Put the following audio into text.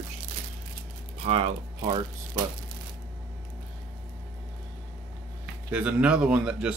Pile of parts, but there's another one that just